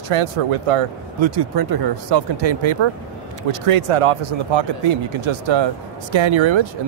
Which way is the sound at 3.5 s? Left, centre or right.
Right.